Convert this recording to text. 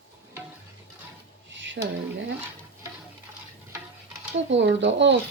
Şöyle. Bu burada olsun.